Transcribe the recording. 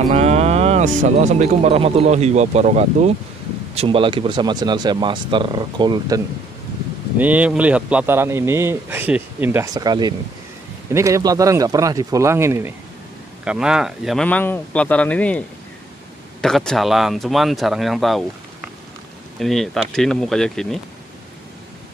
Panas. Halo, assalamualaikum warahmatullahi wabarakatuh. Jumpa lagi bersama channel saya, Master Golden. Ini melihat pelataran ini indah sekali ini. Ini kayaknya pelataran nggak pernah dibolangin ini. Karena ya memang pelataran ini dekat jalan, cuman jarang yang tahu. Ini tadi nemu kayak gini.